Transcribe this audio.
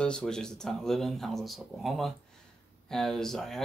Which is the town I live in, Altus, Oklahoma. As I